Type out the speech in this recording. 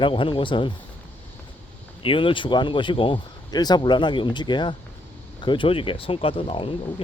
라고 하는 곳은 이윤을 추구하는 것이고 일사불란하게 움직여야 그 조직의 성과도 나오는 거고요.